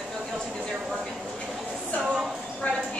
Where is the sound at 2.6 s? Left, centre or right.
Left.